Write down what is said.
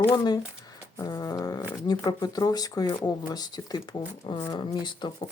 Дніпропетровської області, типу місто.